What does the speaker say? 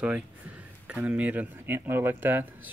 So I kind of made an antler like that.